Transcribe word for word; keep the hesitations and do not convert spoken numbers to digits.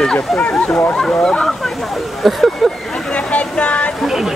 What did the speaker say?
Get this as she walks around. I get a head nod.